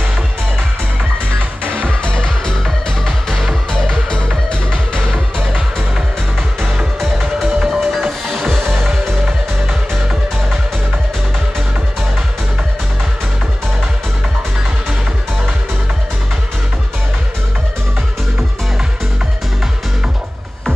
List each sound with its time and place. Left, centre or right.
2.1 s music: centre
4.1 s music: left
7.6 s music: centre